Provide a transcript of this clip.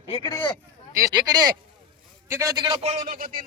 इकडे ये. इकडे, तिकडे तिकडे पळू नको. तीन.